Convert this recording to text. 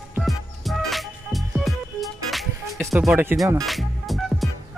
यस्तोबाट खिच्याउ न।